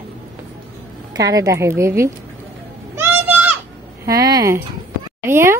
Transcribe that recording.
কারে ডাকে বেবি? হ্যাঁ। মারিয়াম।